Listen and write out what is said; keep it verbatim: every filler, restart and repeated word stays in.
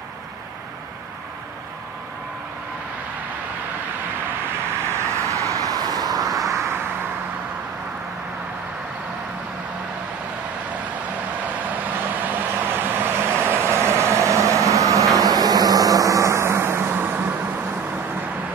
(no speech)